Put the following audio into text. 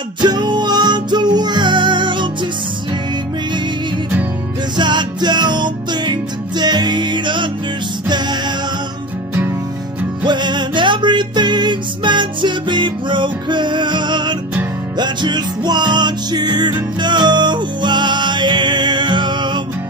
Don't want the world to see me, 'cause I don't think that they'd understand. When everything's meant to be broken, I just want you to know who I am.